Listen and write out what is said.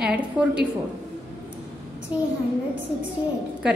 Add 44. 368.